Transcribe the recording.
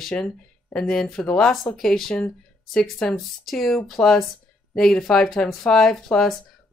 And then for the last location, 6 times 2 plus negative 5 times 5 plus